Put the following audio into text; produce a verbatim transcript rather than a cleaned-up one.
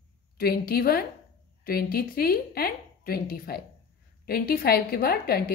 Twenty one, twenty three and twenty five. Twenty five के बाद twenty.